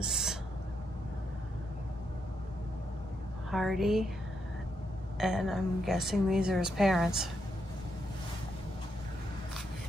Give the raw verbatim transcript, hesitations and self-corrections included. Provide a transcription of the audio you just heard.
Hardy, and I'm guessing these are his parents.